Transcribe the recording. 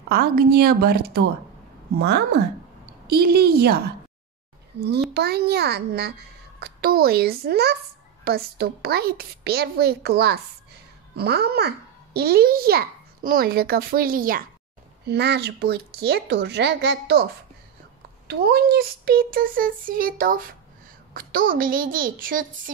Агния Барто. Мама или я? Непонятно, кто из нас поступает в первый класс? Мама или я, Новиков Илья? Наш букет уже готов. Кто не спит из-за цветов? Кто глядит чуть.